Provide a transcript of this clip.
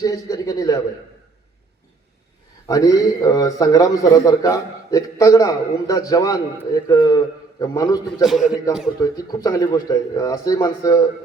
त्या ठिकाणी लॅब आहे आणि संग्राम सरासारखा एक तगडा उमदा जवान एक माणूस तुमच्या ठिकाणी काम करतोय, ती खूप चांगली गोष्ट आहे. असे माणसं.